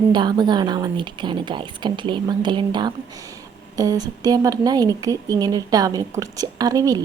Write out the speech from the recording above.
Dam കാണാൻ വന്നിരിക്കുകയാണ് guys. കണ്ടില്ലേ മംഗലം ഡാം. സത്യം പറഞ്ഞാൽ എനിക്ക് ഇങ്ങനൊരു ഡാമിനെ കുറിച്ച് അറിവില്ല.